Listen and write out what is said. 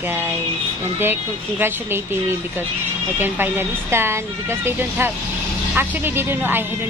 Guys, and they're congratulating me because I can finally stand, because they don't have, actually they don't know I don't.